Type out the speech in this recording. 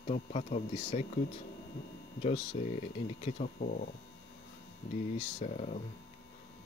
Not part of the circuit, just a indicator for this.